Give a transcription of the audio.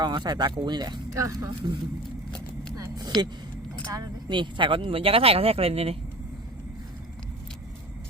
กล้องใส่ตากูนี่แหละ ก็ ไหน ตาดูดิ นี่ใส่ก็เหมือนยังก็ใส่เขาแทกเลนเลยนี่